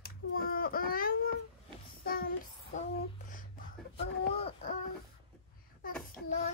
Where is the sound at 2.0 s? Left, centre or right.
Left.